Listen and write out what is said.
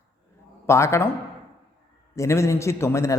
పాకడం 8 నుంచి 9 నెలల.